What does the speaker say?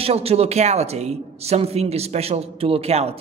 To locality، something special to locality.